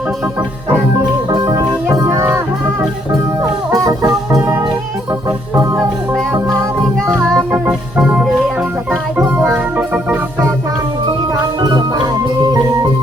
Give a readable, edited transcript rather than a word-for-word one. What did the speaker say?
แฟนที่หุ่นดีอย่างฉัน ตัวทรงนี้ ลูกครึ่งแบบอเมริกัน เปลี่ยนสไตล์ทุกวันทำแฟชั่นที่ทันสมัย